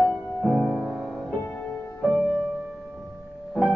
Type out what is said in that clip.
(no speech)